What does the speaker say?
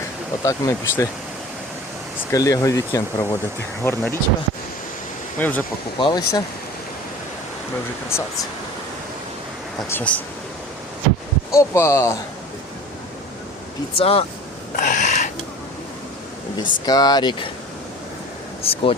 Отак ми пішли з колегою вікенд проводити. Горна річка. Ми вже покупалися. Ми вже красавці. Так, зараз. Опа! Піца. Віскарик. Скотч.